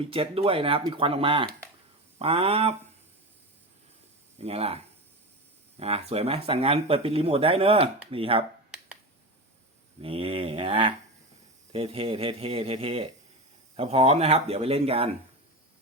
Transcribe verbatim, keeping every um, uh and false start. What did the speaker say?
มีเจ็ตด้วยนะครับ มีควันออกมา ปั๊บ เป็นไงล่ะ อ่ะสวยไหมสั่งงานเปิดปิดรีโมทได้เนอะนี่ครับ นี่นะ เท่เท่เท่เท่เท่เท่ ถ้าพร้อมนะครับ เดี๋ยวไปเล่นกัน